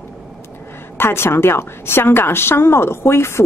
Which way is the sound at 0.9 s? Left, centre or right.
Left.